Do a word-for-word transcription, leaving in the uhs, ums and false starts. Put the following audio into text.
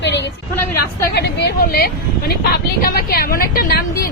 পেরে গেছি। এখন আমি রাস্তাঘাটে বের হলে মানে পাবলিক আমাকে এমন একটা নাম দিয়ে।